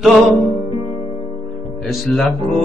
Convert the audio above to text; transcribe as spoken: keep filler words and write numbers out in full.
Es la